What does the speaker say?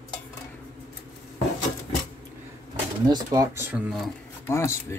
In this box from the last video.